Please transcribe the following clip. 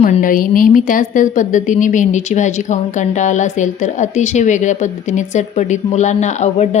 मंडळी, नेहमी त्याच त्याच पद्धतीने भेंडीची भाजी खाऊन कंटाळा आला असेल तर अतिशय वेगळ्या पद्धतीने चटपटीत मुलांना आवडणार.